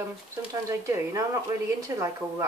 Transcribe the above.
sometimes I do. You know, I'm not really into like all that.